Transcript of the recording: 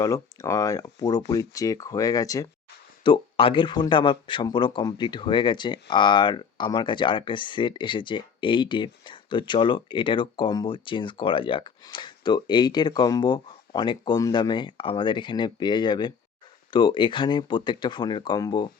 চলো, পুরোপুরি চেক হয়ে গেছে। তো আগের ফোনটা আমার সম্পূর্ণ কমপ্লিট হয়ে গেছে, আর আমার কাছে আরেকটা সেট এসেছে 8-এ। তো চলো এটারও কম্বো চেঞ্জ করা যাক। তো 8-এর কম্বো অনেক কম দামে আমাদের এখানে পেয়ে যাবে। তো এখানে প্রত্যেকটা ফোনের কম্বো।